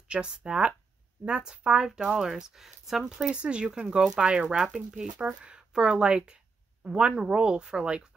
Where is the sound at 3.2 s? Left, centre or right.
Right.